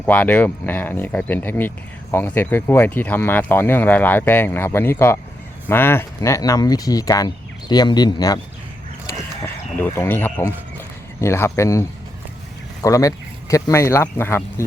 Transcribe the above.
กว่าเดิมนะฮะอันนี้ก็เป็นเทคนิคของเกษตรกล้วยๆที่ทำมาต่อเนื่องหลายๆแปลงนะครับ วันนี้ก็ มาแนะนำวิธีการเตรียมดินนะครับ มาดูตรงนี้ครับผม นี่แหละครับเป็น กลเม็ดเคล็ดไม่ลับนะครับที่